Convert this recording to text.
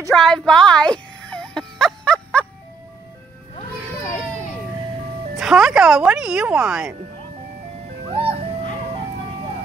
Drive by. Tonka, what do you want?